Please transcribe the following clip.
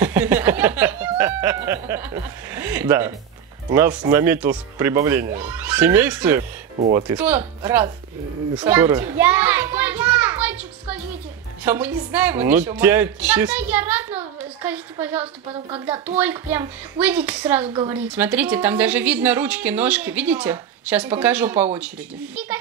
Да, у нас наметилось прибавление в семействе. Вот. И Кто рад? И скоро. Я. Мальчик, скажите. А мы не знаем, он еще Ну, тебя чисто. Тогда я рад, но скажите, пожалуйста, потом, когда только прям выйдете, сразу говорите. Смотрите, там даже видно ручки, ножки, видите? Сейчас покажу по очереди.